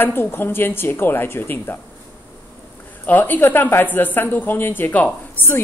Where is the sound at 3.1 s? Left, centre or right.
Left.